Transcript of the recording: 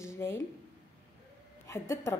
الجلايل. حددت.